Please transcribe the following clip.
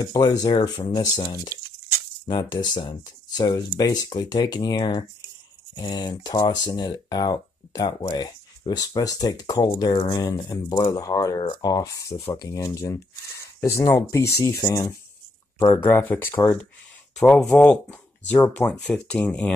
It blows air from this end, not this end. So it's basically taking the air and tossing it out that way. It was supposed to take the cold air in and blow the hot air off the fucking engine. This is an old PC fan for a graphics card. 12 volt, 0.15 amp.